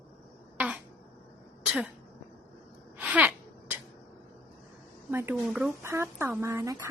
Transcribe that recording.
A T hat มาดูรูปภาพต่อมานะคะ